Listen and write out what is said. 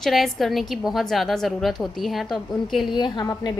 Moisturise करने की बहुत ज़्यादा ज़रूरत होती है, तो अब उनके लिए हम अपने।